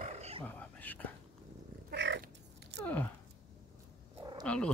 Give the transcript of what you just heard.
Mała myszka. O,